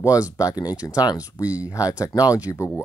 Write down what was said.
Was back in ancient times. We had technology, but we were